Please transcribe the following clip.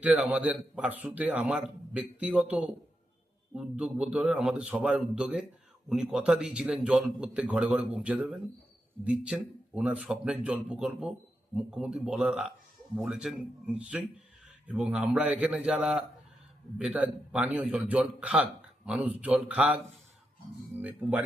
আমাদের পার্শ্বতে আমার ব্যক্তিগত উদ্যোগ বলতে পারেন, আমাদের সবার উদ্যোগে উনি কথা দিয়েছিলেন জল প্রত্যেক ঘরে ঘরে পৌঁছে দেবেন, দিচ্ছেন। ওনার স্বপ্নের জল প্রকল্প মুখ্যমন্ত্রী বলেছেন নিশ্চয়ই। এবং আমরা এখানে যারা এটা পানীয় জল, জল খাক মানুষ, জল খাক বাড়ি।